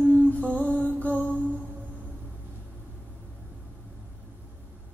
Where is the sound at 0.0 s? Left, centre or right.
Left.